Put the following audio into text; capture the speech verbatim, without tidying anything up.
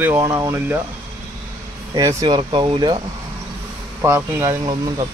On ആവണില്ല, A C വർക്കാവൂല, പാർക്കും കാര്യങ്ങളൊന്നും.